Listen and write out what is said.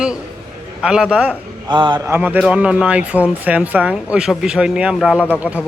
আলাদা, আর আমাদের অন্যান্য আইফোন, স্যামসাং ওইসব বিষয় নিয়ে আমরা আলাদা কথা।